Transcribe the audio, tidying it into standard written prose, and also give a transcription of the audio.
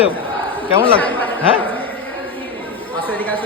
কেমন লাগছে? হ্যাঁ।